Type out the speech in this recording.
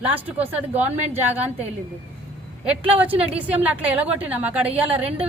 లాస్ట్కి వస్తుంది గవర్నమెంట్ జాగా అని తేలింది. ఎట్లా వచ్చిన డీసీఎంలు అట్లా ఎలగొట్టినాం. అక్కడ ఇవాళ 2